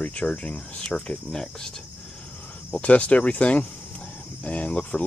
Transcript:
Charging circuit next. We'll test everything and look for